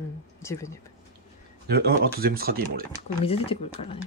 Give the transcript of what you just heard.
十分十分。え、あと全部使っていいの俺。これ水出てくるからね。